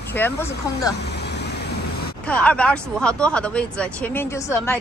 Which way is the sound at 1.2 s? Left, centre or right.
Left.